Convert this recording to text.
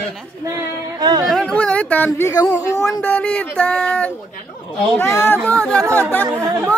Underlitan, vi kan underlitan. Ja, okej. Ja, båda låtar.